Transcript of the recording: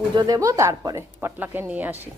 পুজো দেবো, তারপরে পটলাকে নিয়ে আসি।